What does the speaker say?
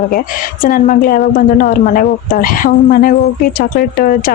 So ನನ್ನ ಮಗಳು ಯಾವಾಗ ಬಂದ್ರೂ ಅವ್ರ ಮನೆಗೆ ಹೋಗ್ತಾಳೆ. ಅವ್ರ ಮನೆಗೆ ಹೋಗಿ ಚಾಕ್ಲೇಟ್.